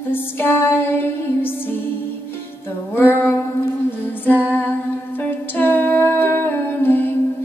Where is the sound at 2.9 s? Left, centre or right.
Left.